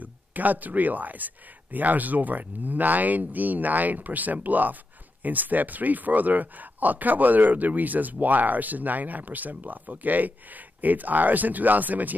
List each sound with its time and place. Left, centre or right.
0.0 s speech: right